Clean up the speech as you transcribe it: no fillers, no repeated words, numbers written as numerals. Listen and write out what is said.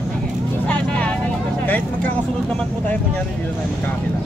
Kahit magkakasunod naman po tayo, kunyari hindi na tayo magkakilala.